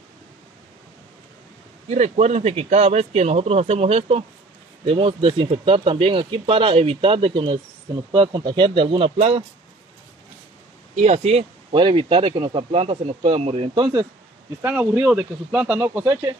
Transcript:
Y recuérdense que cada vez que nosotros hacemos esto, debemos desinfectar también aquí para evitar de que se nos pueda contagiar de alguna plaga y así poder evitar de que nuestra planta se nos pueda morir. Entonces, si están aburridos de que su planta no coseche,